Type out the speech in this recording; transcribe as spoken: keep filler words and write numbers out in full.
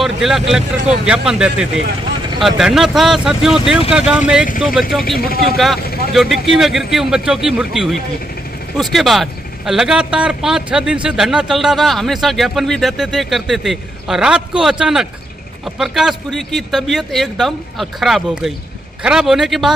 और जिला कलेक्टर को ज्ञापन देते थे। धरना था साथियों, देवका गांव में एक दो बच्चों की मृत्यु का, जो डिक्की में गिर के उन बच्चों की मृत्यु हुई थी। उसके बाद लगातार पाँच छह दिन से धरना चल रहा था, हमेशा ज्ञापन भी देते थे, करते थे। और रात को अचानक प्रकाशपुरी की तबीयत एकदम खराब हो गई। खराब होने के बाद।